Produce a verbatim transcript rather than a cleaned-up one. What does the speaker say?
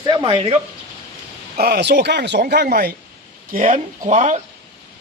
แซะใหม่นะครับ อ่าโซ่ข้างสองข้างใหม่ แขนขวา